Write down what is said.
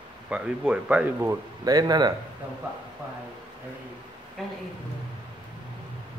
Pat bibot, pat bibot. Laén hana? Empat, empat. Kan itu.